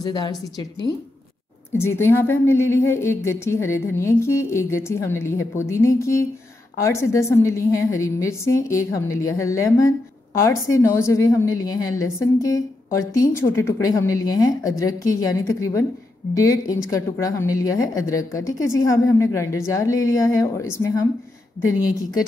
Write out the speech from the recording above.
मज़ेदार सी चटनी। जी तो यहाँ पे हमने ले ली है एक गट्ठी हरे धनिए की, एक गट्ठी हमने ली है पुदीने की, 8 से 10 हमने ली हैं हरी मिर्चें, एक हमने लिया है लेमन, 8 से 9 जवे हमने लिए हैं लहसुन के और 3 छोटे टुकड़े हमने लिए हैं अदरक के, यानी तकरीबन 1.5 इंच का टुकड़ा हमने लिया है अदरक का। ठीक है जी, यहाँ पे हमने ग्राइंडर जार ले लिया है और इसमें हम धनिए की।